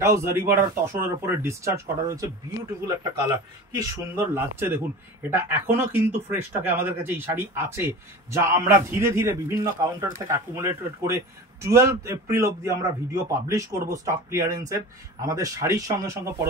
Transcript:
এটাও জারি বর্ডার তসরের উপরে ডিসচার্জ করা রয়েছে। বিউটিফুল একটা কালার, কি সুন্দর লাগছে দেখুন। এটা এখনো কিন্তু ফ্রেশ স্টকে আমাদের কাছে এই শাড়ি আছে, যা আমরা ধীরে ধীরে বিভিন্ন কাউন্টার থেকে অ্যাকুমুলেটেড করে 12 এপ্রিল অবধি আমরা ভিডিও পাবলিশ করব স্টক ক্লিয়ারেন্সের। আমাদের শাড়ির সঙ্গে সঙ্গে।